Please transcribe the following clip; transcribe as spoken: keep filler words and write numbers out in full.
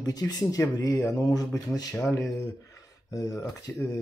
Быть и в сентябре, оно может быть в начале э,